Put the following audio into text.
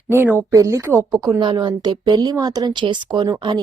నేను పెళ్లికి ఒప్పుకున్నాను అంతే, పెళ్లి మాత్రం చేసుకోను అని.